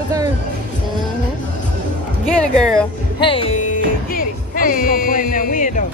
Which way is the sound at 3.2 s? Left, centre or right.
Centre.